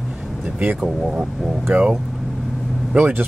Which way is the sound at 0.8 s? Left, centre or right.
Centre.